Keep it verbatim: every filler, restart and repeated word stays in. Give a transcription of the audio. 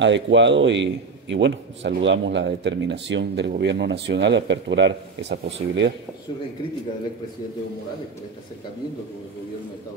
Adecuado y, y bueno, saludamos la determinación del gobierno nacional de aperturar esa posibilidad. Surgen críticas del expresidente Evo Morales por este acercamiento con el gobierno de Estados